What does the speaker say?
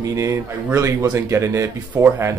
Meaning, I really wasn't getting it beforehand.